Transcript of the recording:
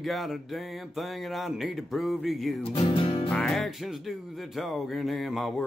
Got a damn thing that I need to prove to you. My actions do the talking and my words.